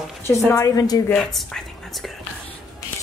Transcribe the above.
Just not even too good. I think that's good enough.